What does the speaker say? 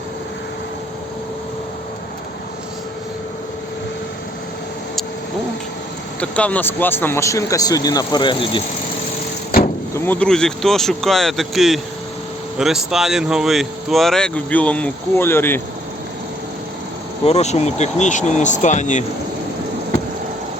Ну, така в нас класна машинка сьогодні на перегляді. Тому, друзі, хто шукає такий рестайлінговий туарег в білому кольорі, в хорошому технічному стані.